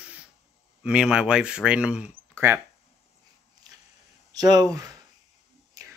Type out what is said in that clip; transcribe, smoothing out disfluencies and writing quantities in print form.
Me and my wife's random crap. So,